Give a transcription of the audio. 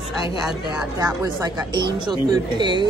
I had that. That was like an angel food cake.